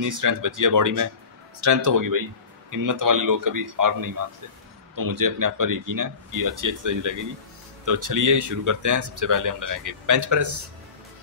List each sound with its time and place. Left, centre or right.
0.0 s speech: right